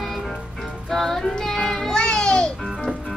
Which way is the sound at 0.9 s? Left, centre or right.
Centre.